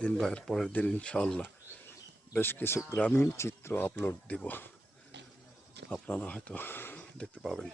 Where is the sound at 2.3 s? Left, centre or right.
Left.